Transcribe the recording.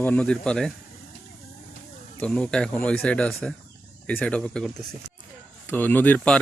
আবার নদীর পাড়ে। তো নৌকা এখন ওই সাইডে আছে, এই সাইডে অপেক্ষা করতেছি। তো নদীর পাড়ে।